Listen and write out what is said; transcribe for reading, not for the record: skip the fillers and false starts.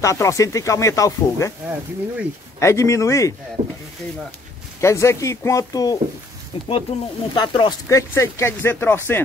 Tá torcendo, tem que aumentar o fogo, é? É, diminuir. É diminuir? É, pra não queimar. Quer dizer que enquanto não tá torcendo, o que que você quer dizer torcendo?